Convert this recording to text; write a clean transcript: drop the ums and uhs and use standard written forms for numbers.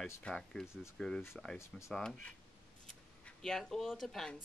Ice pack is as good as ice massage? Yeah, well, it depends.